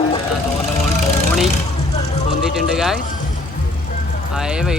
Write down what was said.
തോണി പൊന്തിയിട്ടുണ്ട് ഗായ്സ്. അയവ.